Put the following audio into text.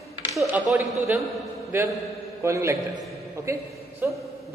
So according to them, they are calling like that. Okay. So.